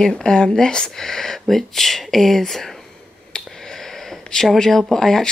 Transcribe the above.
This, which is shower gel, but I actually